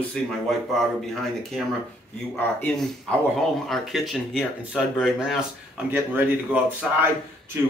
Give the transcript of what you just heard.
See my wife Barbara behind the camera. You are in our home, our kitchen here in Sudbury, Mass. I'm getting ready to go outside to